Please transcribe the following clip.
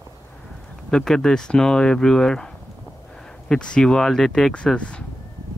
Look at the snow everywhere. It's Uvalde, Texas.